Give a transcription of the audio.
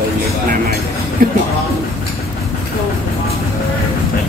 លេបថ្នាំហើយ។